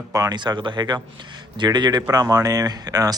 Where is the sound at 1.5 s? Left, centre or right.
Right.